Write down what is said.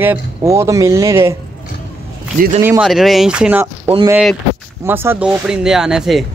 वो तो मिल नहीं रहे। जितनी हमारी रेंज थी ना, उनमें मसा दो परिंदे आने थे।